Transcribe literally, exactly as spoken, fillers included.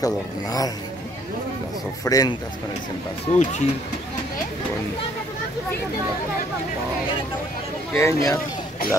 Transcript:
Adornar las ofrendas con el cempasúchil, con pequeñas, la